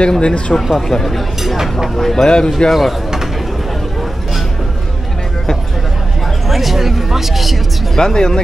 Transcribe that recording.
Deniz çok tatlı. Bayağı rüzgar var. Ay şöyle bir baş köşeye oturayım. Ben de yanına.